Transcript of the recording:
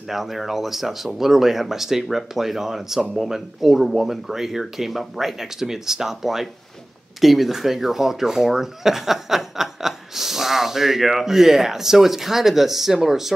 Down there and all this stuff. So literally I had my state rep plate on, and some woman, older woman, gray hair, came up right next to me at the stoplight, gave me the finger, honked her horn. Wow, there you go. Yeah, so it's kind of the similar.